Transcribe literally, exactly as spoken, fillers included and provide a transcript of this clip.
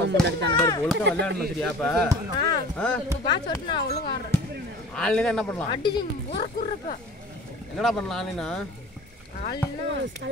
ஒழுங்கா விளையாடணும் சரியா? அப்ப ஆ மேட்ச் நான் ஒழுங்கா ஆடுறேன். ஆன்லைனா என்ன பண்ணலாம்? அடிச்சு முறக்குறப்ப என்னடா பண்ணலாம் ஆன்லைனா? ஆன்லைனா.